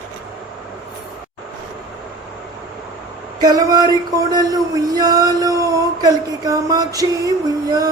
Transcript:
కలవారి కోడళ్ళు ఉయ్యాలో, కలికి కామాక్షి.